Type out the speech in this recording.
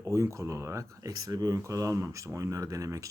Oyun kolu olarak. Ekstra bir oyun kolu almamıştım oyunları denemek için.